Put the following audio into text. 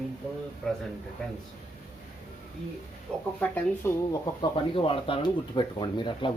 Simple present tense. ఈ ఒక్కొక్క tense ఒక్కొక్క పనికి వాడతారని గుర్తుపెట్టుకోండి. మీరు అట్లా.